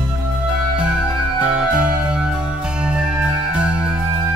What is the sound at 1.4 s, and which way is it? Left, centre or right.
Music, right.